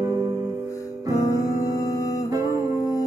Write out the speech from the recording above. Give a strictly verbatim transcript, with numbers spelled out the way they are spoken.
Oh.